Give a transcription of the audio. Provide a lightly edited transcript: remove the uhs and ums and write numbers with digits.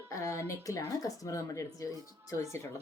നെക്കിലാണ് customer നമ്മുടെ അടുത്ത് ചോദിച്ചിട്ടുള്ളത്.